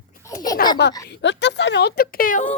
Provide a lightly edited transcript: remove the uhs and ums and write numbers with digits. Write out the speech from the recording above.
막 여따 싸면 어떡해요?